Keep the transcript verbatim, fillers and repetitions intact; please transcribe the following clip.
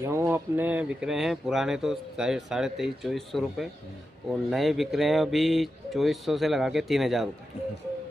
गेहूँ अपने बिक रहे हैं पुराने तो साढ़े तेईस चौबीस सौ रुपये और नए बिक रहे हैं अभी चौबीस सौ से लगा के तीन हज़ार रुपये।